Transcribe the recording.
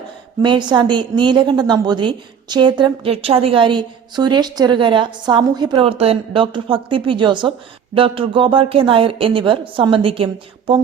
മേൽശാന്തി നീലകണ്ഠ നമ്പൂതിരി, ക്ഷേത്രം രക്ഷാധികാരി സുരേഷ് ചെറുകര, സാമൂഹ്യ പ്രവർത്തകൻ doctor Bhakti P Joseph, doctor Gopal K Nair എന്നിവർ സംബന്ധിക്കും.